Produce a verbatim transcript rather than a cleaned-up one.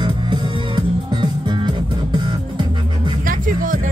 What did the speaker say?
니가 틀고.